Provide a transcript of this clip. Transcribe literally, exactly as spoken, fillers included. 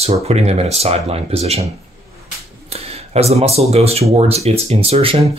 So we're putting them in a sideline position. As the muscle goes towards its insertion,